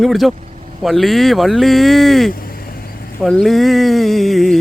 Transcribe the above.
പിടിച്ചോ. വള്ളി വള്ളി വള്ളി.